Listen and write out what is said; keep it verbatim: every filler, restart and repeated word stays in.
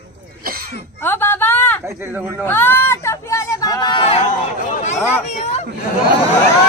ओ बाबा. काहीतरी दगड. ओ टोपीवाले बाबा, I love you.